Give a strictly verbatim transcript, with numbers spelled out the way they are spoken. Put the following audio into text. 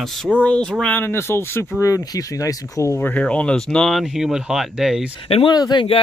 Swirls around in this old Superu and keeps me nice and cool over here on those non-humid hot days. And one other thing, guys.